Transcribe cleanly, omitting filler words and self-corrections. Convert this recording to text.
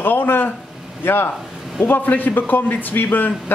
Braune, ja, Oberfläche bekommen, die Zwiebeln.